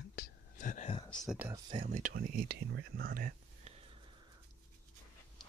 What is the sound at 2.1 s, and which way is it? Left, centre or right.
Speech, right.